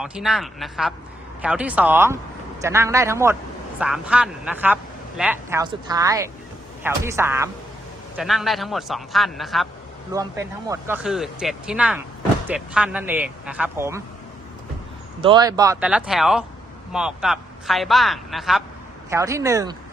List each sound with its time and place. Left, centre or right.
0.0 s speech: centre
15.2 s speech: centre